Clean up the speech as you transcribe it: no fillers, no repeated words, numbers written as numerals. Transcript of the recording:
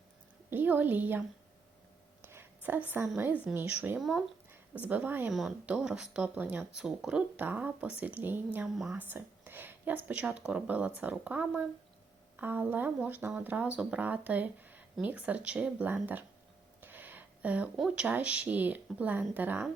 І олія. Це все ми змішуємо, збиваємо до розтоплення цукру та посвітління маси. Я спочатку робила це руками, але можна одразу брати міксер чи блендер. У чаші блендера.